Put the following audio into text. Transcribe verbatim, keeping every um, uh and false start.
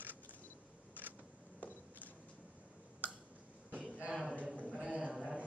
เก้าในกลุ่มพนักงานรัฐ